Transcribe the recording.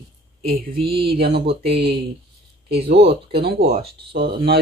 ervilha, não botei risoto, que eu não gosto.